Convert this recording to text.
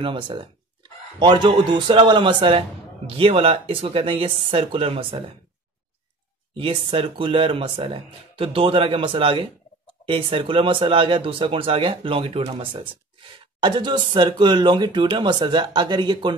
Muscle है। और जो दूसरा वाला मसल है ये वाला, इसको कहते हैं ये सर्कुलर मसल है, ये सर्कुलर मसल है। तो दो तरह के मसल आ गए, एक सर्कुलर मसल आ गया, दूसरा कौन सा आ गया, लॉन्गिट्यूडनल मसल्स। अच्छा, जो circular longitudinal muscles है, अगर ये